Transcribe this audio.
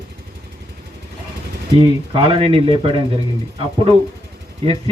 ఈ కాలనీని లేపేయడం జరిగింది. అప్పుడు ఎస్సీ.